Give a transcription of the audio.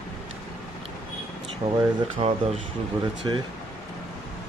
সবাই যে খাওয়া দাওয়া শুরু করেছে।